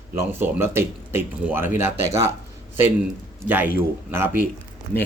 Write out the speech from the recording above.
ลองสวมแล้วติดหัวนะพี่นะแต่ก็เส้นใหญ่อยู่นะครับพี่นี่